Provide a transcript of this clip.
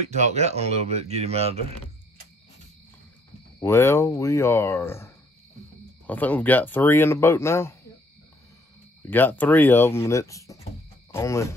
Talk that one a little bit, get him out of there. Well, we are, I think we've got three in the boat now. Yep. We got three of them, and it's only